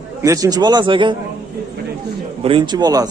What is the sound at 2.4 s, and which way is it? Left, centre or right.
Speech, centre.